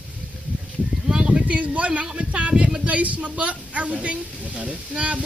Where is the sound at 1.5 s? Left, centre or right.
Right.